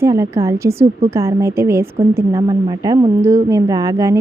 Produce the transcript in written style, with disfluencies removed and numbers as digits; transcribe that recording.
అలా కాల్చేసి ఉప్పు కారం అయితే వేసుకొని తిన్నామన్నమాట. ముందు మేము రాగానే.